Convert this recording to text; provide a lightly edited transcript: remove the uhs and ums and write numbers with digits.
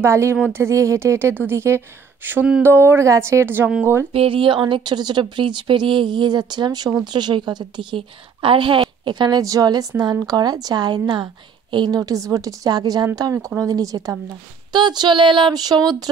বালির মধ্যে দিয়ে হেঁটে হেঁটে দুদিকে সুন্দর গাছের জঙ্গল পেরিয়ে অনেক ছোট ছোট ব্রিজ পেরিয়ে এগিয়ে যাচ্ছিলাম সমুদ্র সৈকতের দিকে। আর হ্যাঁ, এখানে জলে স্নান করা যায় না, এই নোটিশ বোর্ডটি যদি আগে জানতাম আমি কোনোদিনই যেতাম না। তো চলে এলাম সমুদ্র।